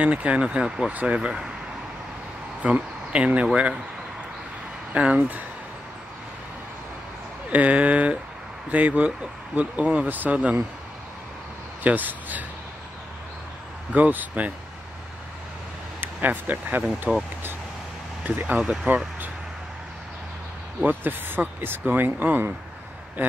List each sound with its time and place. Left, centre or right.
0.0 s speech: centre
2.6 s speech: centre
4.9 s speech: centre
7.4 s speech: centre
11.8 s speech: right
13.9 s speech: centre
16.0 s speech: right
17.1 s speech: centre
18.2 s speech: right
20.8 s speech: right